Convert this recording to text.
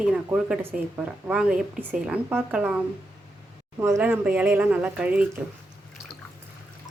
இன்றைக்கி நான் கொழுக்கட்டை செய்ய போகிறேன். வாங்க எப்படி செய்யலான்னு பார்க்கலாம். முதல்ல நம்ம இலையெல்லாம் நல்லா கழுவிக்கலாம்.